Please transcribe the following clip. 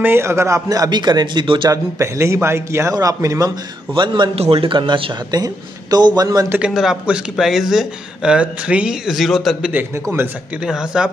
में अगर आपने अभी करेंटली 2-4 दिन पहले ही बाय किया है और आप minimum 1 month hold करना चाहते हैं तो 1 मंथ के अंदर आपको इसकी प्राइस 30 तक भी देखने को मिल सकती है। तो यहाँ से आप